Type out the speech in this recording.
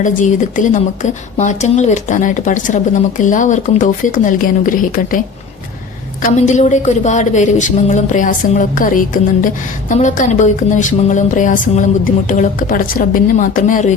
ജീവിതത്തിൽ നമുക്ക് മാറ്റങ്ങൾ വരുത്താനായിട്ട് പടച്ച റബ്ബ് നമുക്കെല്ലാവർക്കും തൗഫീഖ് നൽകി അനുഗ്രഹിക്കട്ടെ. കമന്റിലൂടെയൊക്കെ ഒരുപാട് പേര് വിഷമങ്ങളും പ്രയാസങ്ങളൊക്കെ അറിയിക്കുന്നുണ്ട്. നമ്മളൊക്കെ അനുഭവിക്കുന്ന വിഷമങ്ങളും പ്രയാസങ്ങളും ബുദ്ധിമുട്ടുകളൊക്കെ പടച്ച റബ്ബിന് മാത്രമേ.